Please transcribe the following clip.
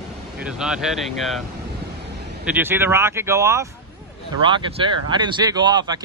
It is not heading. Did you see the rocket go off? The rocket's there. I didn't see it go off. I